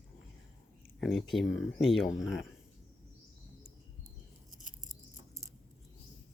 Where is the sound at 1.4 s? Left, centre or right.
Left.